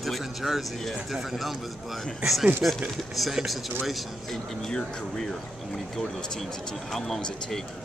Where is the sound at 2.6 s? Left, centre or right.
Right.